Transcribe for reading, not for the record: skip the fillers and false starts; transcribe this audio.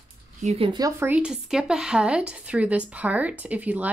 You can feel free to skip ahead through this part if you like.